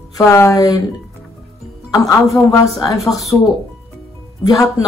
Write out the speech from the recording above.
Weil am Anfang war es einfach so, wir hatten